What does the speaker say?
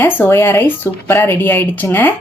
Soya rice சூப்பராக ready ஆயிடுச்சுங்க.